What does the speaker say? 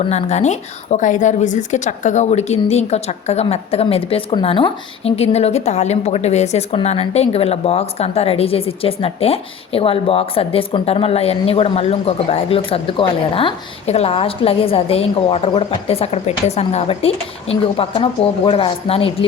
అనుకున్నాను కానీ ఒక 5-6 విజిల్స్కి చక్కగా ఉడికింది. ఇంకా చక్కగా మెత్తగా మెదిపేసుకున్నాను. ఇంక ఇందులోకి తాలింపు ఒకటి వేసేసుకున్నానంటే ఇంక వీళ్ళ బాక్స్కి అంతా రెడీ చేసి ఇచ్చేసినట్టే. ఇక వాళ్ళు బాక్స్ సర్దేసుకుంటారు. మళ్ళీ అవన్నీ కూడా మళ్ళీ ఇంకొక బ్యాగ్లోకి సర్దుకోవాలి కదా. ఇక లాస్ట్ లగేజ్ అదే. ఇంకా వాటర్ కూడా పట్టేసి అక్కడ పెట్టేశాను కాబట్టి ఇంకొక పక్కన పోపు కూడా వేస్తున్నాను. ఇడ్లీ.